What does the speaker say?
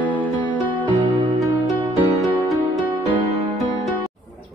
(no speech)